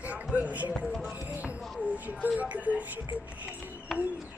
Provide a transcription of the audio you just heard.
Boom shakalaka, boom shakalaka, boom shakalaka.